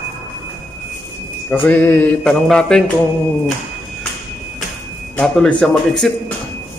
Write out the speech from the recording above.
Kasi tanong natin kung natuloy siya mag-exit.